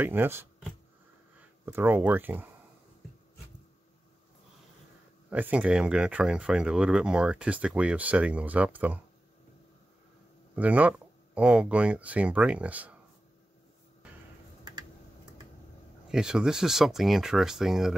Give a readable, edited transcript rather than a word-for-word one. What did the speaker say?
Brightness, but they're all working. I think I am going to try and find a little bit more artistic way of setting those up, though. They're not all going at the same brightness. Okay, so this is something interesting that